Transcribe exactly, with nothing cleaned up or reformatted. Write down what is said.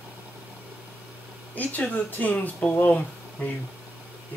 Each of the teams below me.